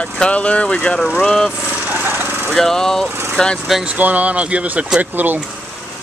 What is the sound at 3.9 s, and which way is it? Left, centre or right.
Speech, right.